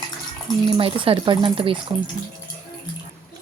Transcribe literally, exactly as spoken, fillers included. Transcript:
మేమైతే సరిపడినంత వేసుకుంటున్నాం.